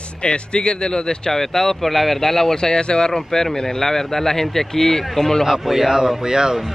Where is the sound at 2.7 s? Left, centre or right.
Left.